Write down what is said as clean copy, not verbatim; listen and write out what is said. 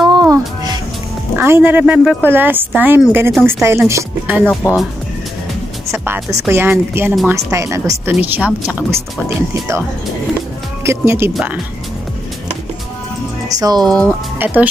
Oh, ay, na-remember ko last time. Ganitong style ng ano ko. Sapatos ko yan. Yan ang mga style na gusto ni Champ. Tsaka gusto ko din ito. Cute niya, diba? So, eto.